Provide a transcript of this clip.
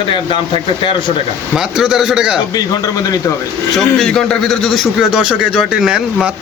এর দাম থাকবে 1300 টাকা। মাত্র 1300 টাকা। 24 ঘন্টার মধ্যে নিতে হবে। 24 ঘন্টার ভিতর যদি সুপ্রিয় দর্শক এই জোড়াটি নেন মাত্র।